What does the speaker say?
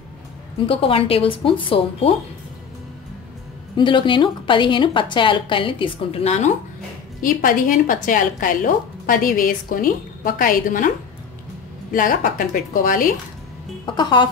ఇంకొక 1 table spoon సోంపు. ఇందులోకి నేను ఒక 15 పచ్చ యాలక్కాయల్ని తీసుకుంటున్నాను. ఈ 15 పచ్చ యాలక్కాయల్లో 10 వేసుకొని ఒక 5 మనం ఇలాగా పక్కన పెట్టుకోవాలి. ఒక హాఫ్